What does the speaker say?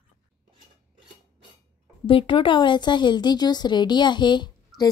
Beetroot आवळ्याचा healthy juice ready आहे.